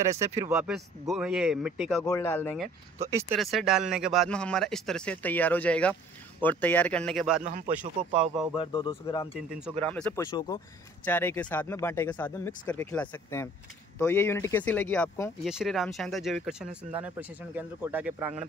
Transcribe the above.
तरह से फिर वापस ये मिट्टी का घोल डाल देंगे। तो इस तरह से डालने के बाद में हमारा इस तरह से तैयार हो जाएगा। और तैयार करने के बाद में हम पशुओं को पाव पाव भर 200-200 ग्राम, 300-300 ग्राम ऐसे पशुओं को चारे के साथ में, बांटे के साथ में मिक्स करके खिला सकते हैं। तो ये यूनिट कैसी लगी आपको? ये श्री राम शांता जैविक कृषि अनुसंधान और प्रशिक्षण केंद्र कोटा के प्रांगण।